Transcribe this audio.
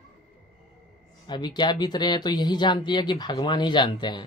अभी क्या बीत रहे हैं तो यही जानती है कि भगवान ही जानते हैं।